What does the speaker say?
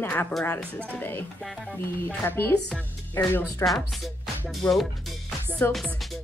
Apparatuses today. The trapeze, aerial straps, rope, silks,